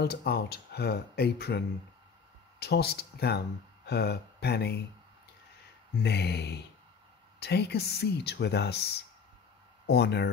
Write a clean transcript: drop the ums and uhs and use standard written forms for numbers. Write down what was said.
Held out her apron, tossed them her penny. Nay, take a seat with us. Honor.